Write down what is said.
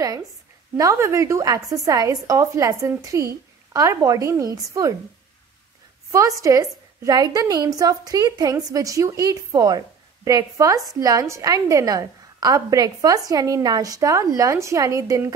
Friends, now we will do exercise of lesson 3, Our Body Needs Food. First is, write the names of 3 things which you eat for breakfast, lunch and dinner. आप breakfast यानी नाश्ता, lunch यानी दिन।